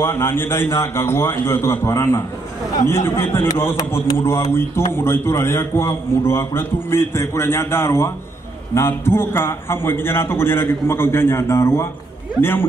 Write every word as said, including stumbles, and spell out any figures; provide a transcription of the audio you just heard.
Na niĩ ndaina ngagwa ithuothe tũgatwarana. Niĩ njũkĩte nĩ ũndũ wa gũsupport mũndũ wa gwitũ, mũndũ wa itũra rĩakwa, mũndũ wa kũrĩa tumĩte kũrĩa Nyandarũa, na tuoka hamwe nginya na atongoria arĩa angĩ kuma kaunti ya Nyandarũa nĩ amu.